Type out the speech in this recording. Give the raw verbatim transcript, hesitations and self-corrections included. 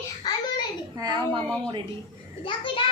হ্যাঁ, আমার মামাও রেডি।